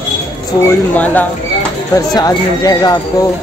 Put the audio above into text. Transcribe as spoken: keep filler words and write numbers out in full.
फूल माला प्रसाद मिल जाएगा आपको।